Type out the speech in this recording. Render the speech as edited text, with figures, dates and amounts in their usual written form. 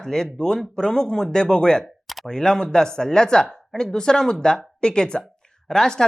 दोन प्रमुख मुद्दे बघूयात. पहिला मुद्दा सल्ल्याचा आणि दुसरा मुद्दा टीकेचा. राज.